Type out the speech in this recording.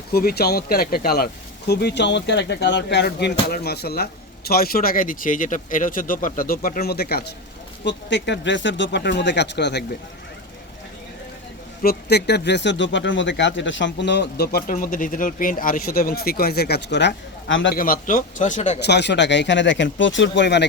খুবই চমৎকার একটা কালার, খুবই চমৎকার একটা colour, parrot green colour, মাশাআল্লাহ। 600 টাকায় দিচ্ছি। এই যেটা, এটা হচ্ছে দোপাট্টা, দোপাট্টার মধ্যে কাজ, প্রত্যেকটা ড্রেসের দোপাট্টার মধ্যে কাজ করা থাকবে, প্রত্যেকটা ড্রেসের দোপাট্টার মধ্যে কাজ। এটা সম্পূর্ণ দোপাট্টার মধ্যে ডিজিটাল প্রিন্ট, আড়াইশো এবং সিকোয়েন্সের কাজ করা। আমরা মাত্র 600 টাকা। 600 টাকা। এখানে দেখেন প্রচুর পরিমাণে।